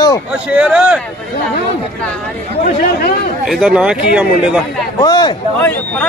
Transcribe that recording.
او شیر۔ ایہدا ناں کی آ منڈے دا؟ اوئے۔